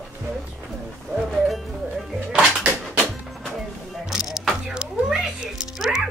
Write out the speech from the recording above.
Oh, there's the burger. There's the burger. Delicious burger.